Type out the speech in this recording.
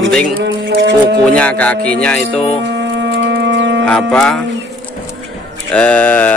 Penting kukunya, kakinya itu apa?